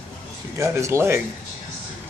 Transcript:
You got his leg.